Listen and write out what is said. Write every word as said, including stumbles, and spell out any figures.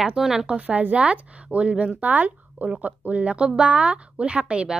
يعطونا القفازات والبنطال والقبعة والحقيبة.